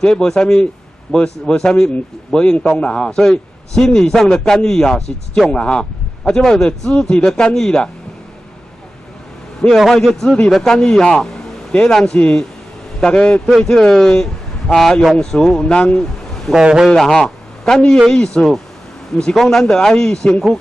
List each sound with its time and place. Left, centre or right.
0.0 s a man's voice: centre
9.8 s a man's voice: centre
12.2 s a man's voice: left
15.6 s speech: left
16.5 s a man's voice: centre
16.9 s a man's voice: centre